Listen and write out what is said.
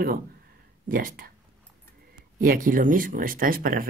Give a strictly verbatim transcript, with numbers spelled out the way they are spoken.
Ya está. Y aquí lo mismo, esta es para